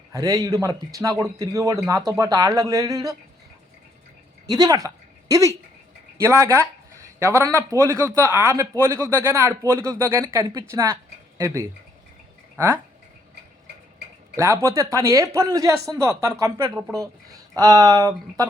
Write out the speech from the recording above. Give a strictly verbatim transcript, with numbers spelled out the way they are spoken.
అరే ఈడు మన పిచ్చి నా కొడుకు తిరిగేవాడు, నాతో పాటు ఆళ్ళకు లేడు ఈడు. ఇది మాట. ఇది ఇలాగా ఎవరన్నా పోలికలతో, ఆమె పోలికలతో కానీ ఆడి పోలికలతో కానీ కనిపించినా ఏంటి, ఆ? లేకపోతే తను ఏ పనులు చేస్తుందో, తన కంప్యూటర్ ఇప్పుడు ఆ, తన.